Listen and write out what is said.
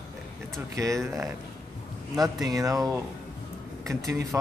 It's okay. Nothing, you know. Continue.